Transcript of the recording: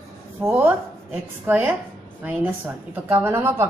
4 x square minus 1. இப்போ கவனமாக.